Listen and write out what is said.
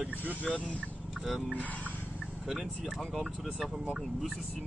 Geführt werden. Können Sie Angaben zu der Sache machen? Müssen Sie